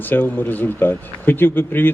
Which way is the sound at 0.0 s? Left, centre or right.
Left.